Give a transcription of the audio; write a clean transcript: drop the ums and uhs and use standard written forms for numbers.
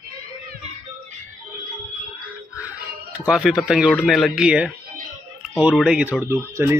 तो काफ़ी पतंगे उड़ने लगी है और उड़ेगी थोड़ी दूर चली।